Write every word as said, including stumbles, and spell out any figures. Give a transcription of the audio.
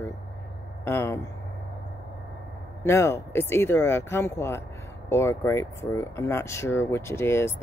Um, no, it's either a kumquat or a grapefruit. I'm not sure which it is.